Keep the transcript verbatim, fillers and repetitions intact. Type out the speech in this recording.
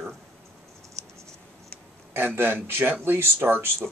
And then gently starts the